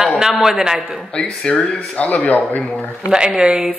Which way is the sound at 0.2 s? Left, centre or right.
Centre.